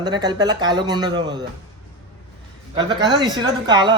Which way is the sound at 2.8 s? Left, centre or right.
Centre.